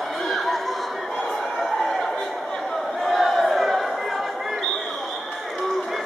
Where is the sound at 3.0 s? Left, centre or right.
Centre.